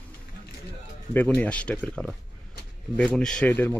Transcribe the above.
বেগুনি অ্যাশ টাইপের কালার, বেগুনি শেডের মধ্যে।